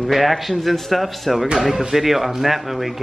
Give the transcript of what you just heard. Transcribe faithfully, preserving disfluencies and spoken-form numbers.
Reactions and stuff, so we're gonna make a video on that when we get.